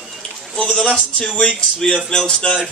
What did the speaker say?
Over the last 2 weeks we have now started.